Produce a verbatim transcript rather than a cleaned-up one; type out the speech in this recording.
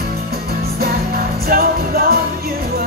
Is that I don't belong to you.